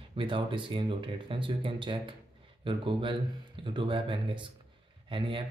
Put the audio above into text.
without screen rotate. Friends, you can check your Google, YouTube app and any app.